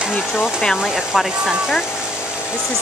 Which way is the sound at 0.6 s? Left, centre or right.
Centre.